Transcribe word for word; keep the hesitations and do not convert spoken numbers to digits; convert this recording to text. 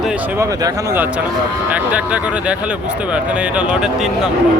সেভাবে দেখানো যাচ্ছে না, একটা একটা করে দেখালে বুঝতে পারতেন। এটা লটের তিন নম্বর।